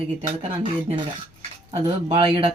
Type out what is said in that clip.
ಆಗೈತಿ. ಅದಕ್ಕೆ ನಾನು ಹೇಳಿದ್ ನಿನಗೆ, ಅದು ಭಾಳ ಈಡ.